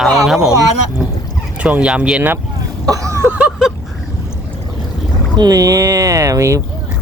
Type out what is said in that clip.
เอาละครับผม ช่วงยามเย็นครับ นี่มี